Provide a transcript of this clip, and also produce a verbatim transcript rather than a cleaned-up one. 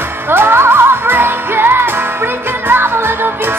Oh, break it, break another little piece.